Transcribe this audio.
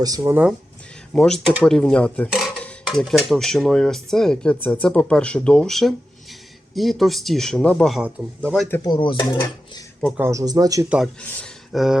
Ось вона. Можете порівняти, яке товщиною ось це, яке це. Це, по-перше, довше і товстіше набагато. Давайте по розмірах покажу. Значить так.